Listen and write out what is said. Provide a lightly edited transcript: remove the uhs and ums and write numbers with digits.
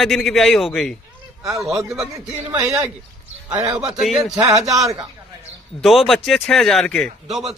दिन की ब्याई हो गई? होगी बकरी 3 महीना की। अरे बच्चे 6000 का। दो बच्चे 6000 के। दो।